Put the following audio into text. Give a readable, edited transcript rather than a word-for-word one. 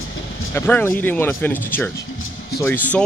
Apparently he didn't want to finish the church, so he sold.